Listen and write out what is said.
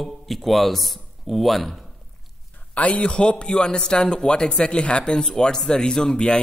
equals 1. I hope you understand what exactly happens, what's the reason behind.